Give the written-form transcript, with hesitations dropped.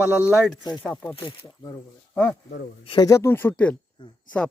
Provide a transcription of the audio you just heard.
मला लाईटचा आहे सापापेक्षा. बरोबर. हा. बरोबर. ह्याच्यातून सुटेल साप.